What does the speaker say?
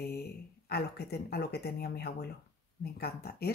A lo que tenían mis abuelos. Me encanta. Es